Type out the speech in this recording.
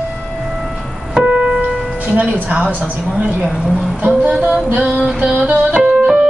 點解你要拆開手指公一樣噶嘛？